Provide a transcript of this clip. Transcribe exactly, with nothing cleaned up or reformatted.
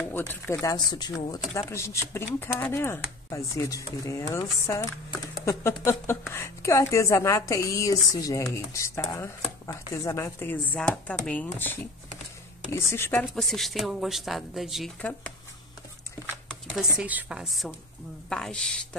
Outro pedaço de outro. Dá pra gente brincar, né? Fazer a diferença. Porque o artesanato é isso, gente, tá? O artesanato é exatamente isso. Espero que vocês tenham gostado da dica. Que vocês façam bastante.